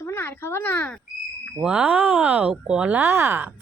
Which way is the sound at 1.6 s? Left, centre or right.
Centre.